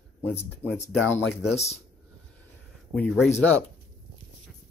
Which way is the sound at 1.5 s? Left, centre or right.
Left.